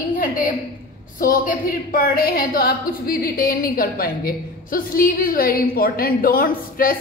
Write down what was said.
3 घंटे सो के फिर पढ़ रहे हैं तो आप कुछ भी रिटेन नहीं कर पाएंगे। So sleep is very important, don't stress.